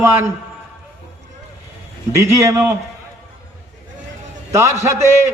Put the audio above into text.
DGMO, তার সাথে।